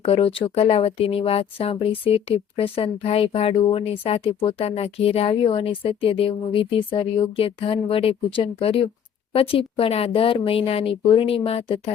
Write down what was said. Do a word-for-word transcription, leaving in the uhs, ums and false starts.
કરો છો. કલાવતીની વાત સાંભળી શેઠ પ્રસન્નભાઈ ભાડુઓને સાથે પોતાના ઘેર આવ્યો અને સત્યદેવનું વિધિસર યોગ્ય ધન વડે પૂજન કર્યું. પછી પણ આ દર મહિનાની પૂર્ણિમા તથા